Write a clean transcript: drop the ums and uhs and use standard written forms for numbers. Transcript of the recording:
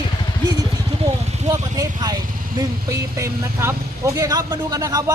24 ชั่วโมงทั่วประเทศไทย 1 ปีเต็มนะครับ โอเคครับ มาดูกันนะครับว่า